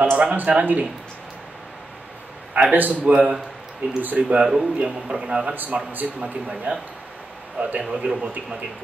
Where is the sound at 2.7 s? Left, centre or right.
Right.